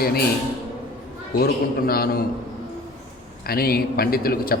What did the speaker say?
అని కోరుకుంటున్నాను అని పండితులకు